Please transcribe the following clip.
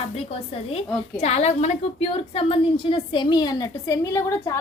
Fabric వస్తుంది. చాలా మనకు ప్యూర్ కి సంబంధించిన సెమీ అన్నట్టు. సెమీలో కూడా చాలా.